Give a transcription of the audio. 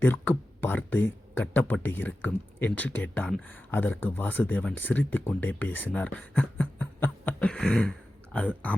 தெற்கு பார்த்து கட்டப்பட்டு இருக்கும் என்று கேட்டான். அதற்கு வாசுதேவன் சிரித்து கொண்டே பேசினார்.